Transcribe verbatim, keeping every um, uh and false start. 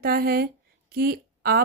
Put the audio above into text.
है कि आप।